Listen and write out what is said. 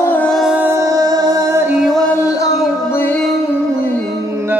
والأرض.